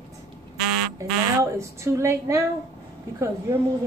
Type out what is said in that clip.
And now it's too late now because you're moving.